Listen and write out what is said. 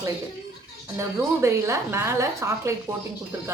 அந்த ப்ளூபெர்ரியில் மேலே chocolate coating கொடுத்துருக்காங்க.